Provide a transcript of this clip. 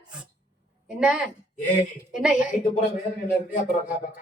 என்ன? ஏய், என்ன? நைட்டு பூரா வேலை இருந்தே அப்புறம்.